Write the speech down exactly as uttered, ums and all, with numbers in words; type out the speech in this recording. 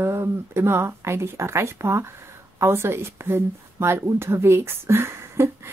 Ähm, immer eigentlich erreichbar, außer ich bin mal unterwegs.